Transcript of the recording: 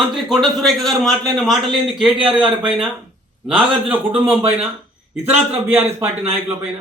మంత్రి కొండ సురేఖ గారు మాట్లాడిన మాటలేంది కేటీఆర్ గారి పైన, నాగార్జున కుటుంబం పైన, ఇతరత్ర బీఆర్ఎస్ పార్టీ నాయకుల పైన.